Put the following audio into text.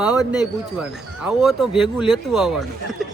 ભાવ જ નહીં પૂછવાના. આવો તો ભેગું લેતું આવવાનું.